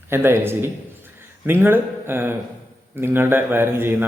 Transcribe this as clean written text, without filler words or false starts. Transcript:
എന്തായാലും ശരി, നിങ്ങൾ നിങ്ങളുടെ വയറിങ് ചെയ്യുന്ന